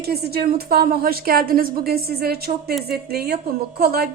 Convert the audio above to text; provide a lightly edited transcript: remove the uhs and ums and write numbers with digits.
Kesici mutfağıma hoş geldiniz. Bugün sizlere çok lezzetli, yapımı kolay.